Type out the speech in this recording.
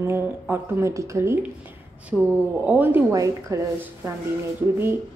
Remove automatically. So all the white colors from the image will be